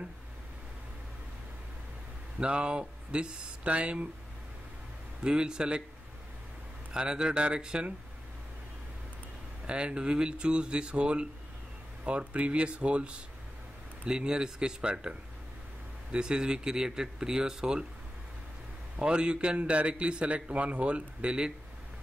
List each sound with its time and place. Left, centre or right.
2.3 s a man's voice: right
5.2 s speech: centre
6.9 s speech: centre
9.7 s a man's voice: right
18.9 s a man's voice: right